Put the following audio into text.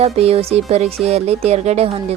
PUC ಪರೀಕ್ಷೆಯಲ್ಲಿ ತೇರ್ಗಡೆ ಹೊಂದಿದರು.